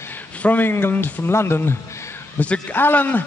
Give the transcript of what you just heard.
From England, from London, Mr. Alan